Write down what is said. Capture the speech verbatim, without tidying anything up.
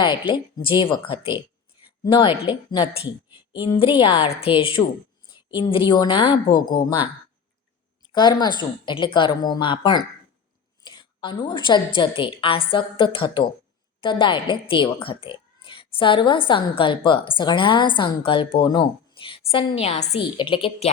એટલે જે વખતે, ન એટલે નથી, ઇન્દ્રિયાર્થેષુ ઇન્દ્રિયોના ભોગોમાં, કર્મસુ એટલે કર્મોમાં પણ, અનુસજ્જતે આસક્ત થતો, તદા એટલે તે વખતે, સર્વ સંકલ્પ સઘળા સંકલ્પોનો, સંન્યાસી એટલે કે.